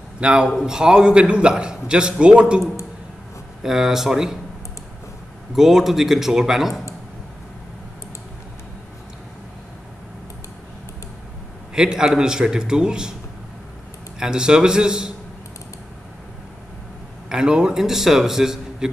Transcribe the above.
Now, how you can do that? Just go to the control panel, hit administrative tools and the services, and over in the services you